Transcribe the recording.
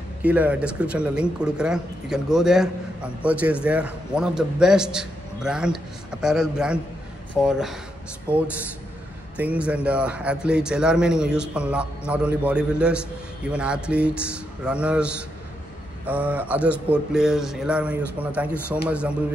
கீழே டிஸ்கிரிப்ஷனில் link கொடுக்குறேன். You can go there and purchase there. One of the best brand, apparel brand for sports things and athletes. எல்லாருமே நீங்கள் use பண்ணலாம். Not only body builders, even athletes, runners, other sport players எல்லாருமே use பண்ணலாம். Thank you so much, Dumbbell.